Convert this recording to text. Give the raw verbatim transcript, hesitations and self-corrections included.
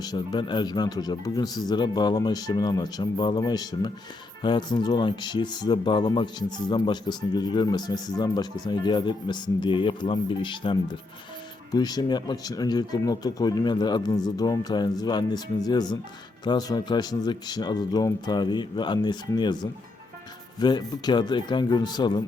Arkadaşlar, ben Ercüment Hoca. Bugün sizlere bağlama işlemini anlatacağım. Bağlama işlemi hayatınızda olan kişiyi size bağlamak için sizden başkasını gözü görmesin ve sizden başkasına riayet etmesin diye yapılan bir işlemdir. Bu işlemi yapmak için öncelikle bu nokta koyduğum yerlere adınızı, doğum tarihinizi ve anne isminizi yazın. Daha sonra karşınızdaki kişinin adı, doğum tarihi ve anne ismini yazın. Ve bu kağıdı ekran görüntüsü alın.